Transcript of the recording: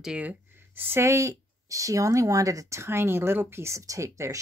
Do say she only wanted a tiny little piece of tape there.